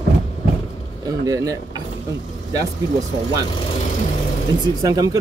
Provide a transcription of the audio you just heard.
Ɛhu dɛ na that speed was for one. Nti sɛ nka meka.